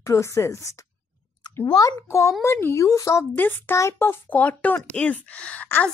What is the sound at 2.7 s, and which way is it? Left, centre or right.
Speech, left.